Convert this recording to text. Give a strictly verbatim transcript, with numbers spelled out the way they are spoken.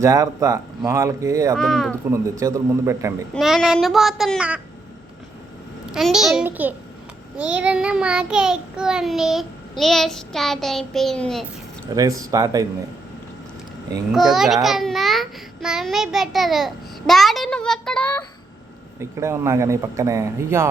జాగ్రత్త, మొహాలకి అద్దం గుద్దుకుని ఉంది, చేతులు ముందు పెట్టండి. నేను ఎన్ని పోతున్నా అండి. ఎందుకు మీరన్నా మాకే ఎక్కువ అండి. రేస్ స్టార్ట్ అయిపోయింది. రేస్ స్టార్ట్ అయింది ఇంకా. కోడి జాగ్రత్త. కన్నా మనమే బెటర్. డాడీ, నువ్వెక్కడ? ఇక్కడే ఉన్నా కానీ పక్కనే. అయ్యా.